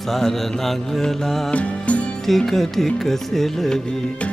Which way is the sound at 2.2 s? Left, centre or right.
Centre.